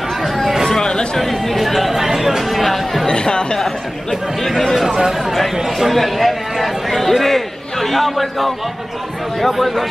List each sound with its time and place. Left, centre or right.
0.7 s a sound: left
1.1 s a man's voice: centre
3.1 s speech: left
3.5 s a man's voice: centre
4.8 s speech: centre
5.2 s a man's voice: centre
9.6 s a man's voice: centre